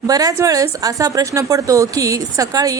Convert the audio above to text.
बऱ्याच वेळेस असा प्रश्न पडतो की सकाळी.